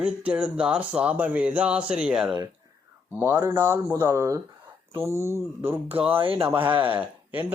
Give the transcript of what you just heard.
விழித்தெழுந்தார் சாமவேத ஆசிரியர். மறுநாள் முதல் தும் துர்காய் நமக என்று.